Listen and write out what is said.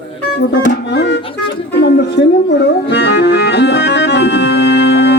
కుటుంబ, నన్ను క్షమింపుడు. అయ్యా.